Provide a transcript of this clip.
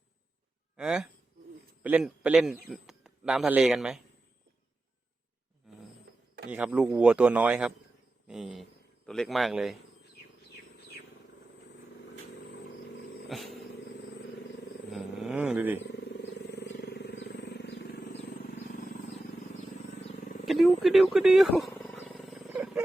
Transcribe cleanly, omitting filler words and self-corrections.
เอ๊ะ ไปเล่นน้ำทะเลกันไหม นี่ครับ ลูกวัวตัวน้อยครับ นี่ตัวเล็กมากเลย ดูดิ กระดิวกระดิวกระดิว